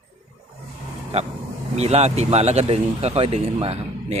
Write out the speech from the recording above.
ครับ มีรากติดมาแล้วก็ดึงค่อยๆดึงขึ้นมาครับเนี่ย